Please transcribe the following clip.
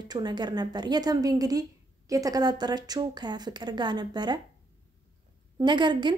ነገር ነበር። የተንቢ እንግዲህ የተቀጣጠረችው ከፍቅር ጋር ነበረ። ነገር ግን